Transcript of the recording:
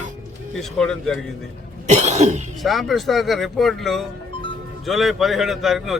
తీసుకోవడం జరిగింది. శాంపిల్స్ తాలూకా రిపోర్ట్లు జూలై 17వ తారీఖున.